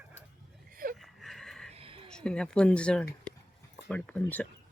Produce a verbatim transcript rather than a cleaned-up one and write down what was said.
చిన్న పుంజు చూడండి, కోడి పుంజు.